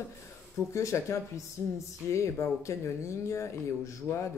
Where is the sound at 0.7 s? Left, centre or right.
Left.